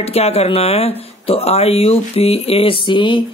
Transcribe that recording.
क्या करना है, तो IUPAC।